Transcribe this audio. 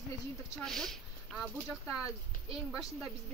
Жыйынтык чыгардык. Бул жакта эң башында бизде.